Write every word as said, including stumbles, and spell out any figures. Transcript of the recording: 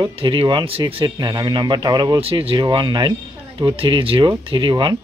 Three one six eight nine. আমি নাম্বারটা আবারও বলছি, zero one nine two three zero three one.